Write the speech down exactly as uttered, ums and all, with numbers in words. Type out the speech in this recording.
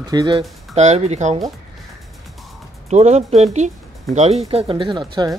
धीरे टायर भी दिखाऊंगा। दो हज़ार बीस गाड़ी का कंडीशन अच्छा है।